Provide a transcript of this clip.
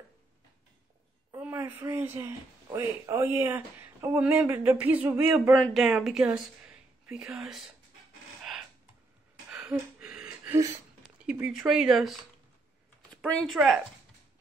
Where my friends at? Wait, oh yeah, I remember the pizzeria burned down because he betrayed us. Springtrap.